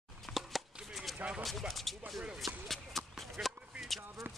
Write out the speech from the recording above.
Give me a move back. Move back right away. Aggressive with the feet. Cover.